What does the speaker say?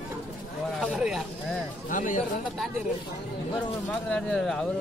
இவர் ஒரு மாத்திரை. அவர்.